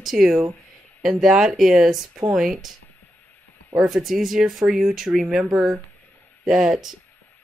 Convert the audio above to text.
2, and that is point, or if it's easier for you to remember that.